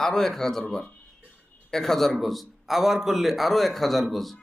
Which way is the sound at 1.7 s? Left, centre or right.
Centre.